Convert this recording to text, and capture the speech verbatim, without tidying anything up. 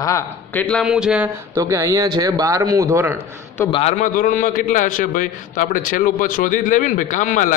હા, કેટલામું છે? તો કે અહીંયા છે બારમું ધોરણ. તો બારમા ધોરણમાં કેટલા હશે ભાઈ? તો આપણે છેલ્લું પદ શોધી જ લેવી ને ભાઈ, કામમાં.